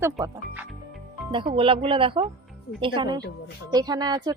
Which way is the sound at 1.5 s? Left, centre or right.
Right.